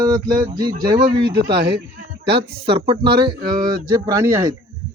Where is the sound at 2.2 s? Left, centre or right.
Right.